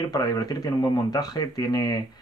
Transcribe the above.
Para divertir, tiene un buen montaje, tiene.